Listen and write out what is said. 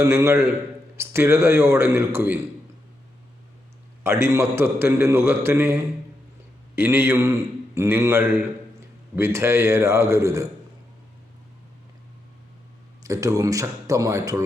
നിങ്ങൾ സ്ഥിരതയോടെ നിൽക്കുവിൻ. അടിമത്തത്തിന്റെ നുകത്തിന് ഇനിയും നിങ്ങൾ വിധേയരാകരുത്. ഏറ്റവും ശക്തമായിട്ടുള്ള.